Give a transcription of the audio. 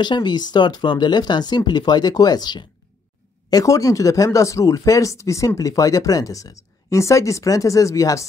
We start from the left and simplify the question. According to the PEMDAS rule, first we simplify the parentheses. Inside these parentheses we have